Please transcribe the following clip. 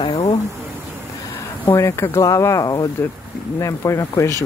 Je ovo? Ovo je neka glava od, nemam pojma koje.